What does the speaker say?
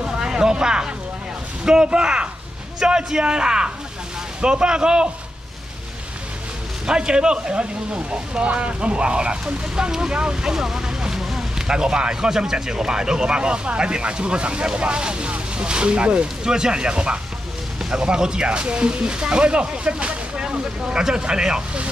500，500，少食啦，500块。海鸡母，哎，海鸡母有无？拢无啊，好啦。来500，看啥物食一个500，都500块。来边来，这尾阁送一个500。来，这尾请你啊500，来500块纸啊。来，我讲，这，啊这按呢哦。